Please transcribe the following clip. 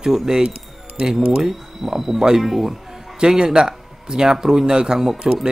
ជួរដេកនេះ1មក8 9អញ្ចឹងយើងដាក់សញ្ញាព្រួញនៅខាងមុខជួរដេក។